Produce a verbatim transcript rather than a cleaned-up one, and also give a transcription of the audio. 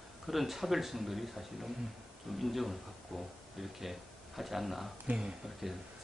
그런 차별성들이 사실은 음. 좀 인정을 받고 이렇게 하지 않나 예. 그렇게.